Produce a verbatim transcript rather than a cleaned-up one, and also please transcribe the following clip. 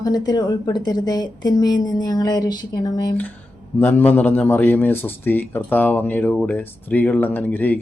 പ്രലോഭനത്തിൽ ഉൾപ്പെടുത്തരുതേ, തിന്മയിൽ നിന്ന് ഞങ്ങളെ രക്ഷിക്കണമേ. നന്മ നിറഞ്ഞ മറിയമേ സ്വസ്തി, കർത്താവ് അങ്ങയുടെ കൂടെ, സ്ത്രീകളിൽ അങ്ങ് അനുഗ്രഹിക്കപ്പെട്ടവളാകുന്നു.